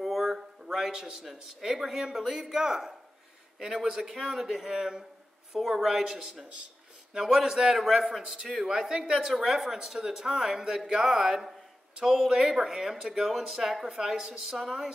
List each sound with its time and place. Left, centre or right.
0.0 s a sound: centre
0.7 s a man's voice: centre
8.2 s speech: centre
14.6 s a man's voice: centre